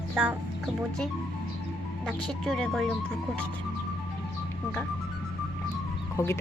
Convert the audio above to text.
나 그 뭐지? 낚싯줄에 걸린 물고기들. 인가? 거기다.